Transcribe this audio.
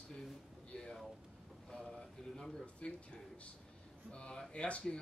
Yale, and a number of think tanks, asking